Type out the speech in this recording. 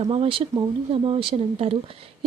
అమావాస్యకు మౌని అమావాస్య అని అంటారు.